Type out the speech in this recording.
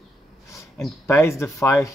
and paste the file